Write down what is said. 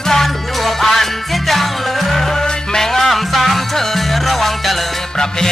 ร้อนดวงอันเสียจังเลย แม่งามสามเชยระวังจะเลยประเพ